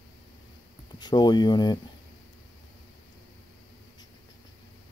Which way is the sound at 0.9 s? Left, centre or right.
Centre.